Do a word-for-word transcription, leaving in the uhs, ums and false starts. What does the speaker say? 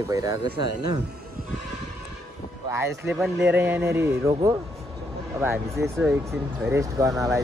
भइरहेको छ होइन। आयुषले पनि लिएर यहाँनिर रोको। अब हामी चाहिँ यसो एकछिन रेस्ट गर्नलाई।